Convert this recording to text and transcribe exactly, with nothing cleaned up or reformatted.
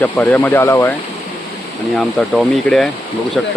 त्या पर्यामध्ये आला आहे आणि आमचा टॉमी इकडे आहे, बघू शकता.